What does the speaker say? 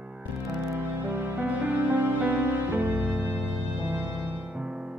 (no speech)